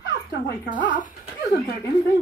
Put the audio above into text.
Have to wake her up. Isn't there anything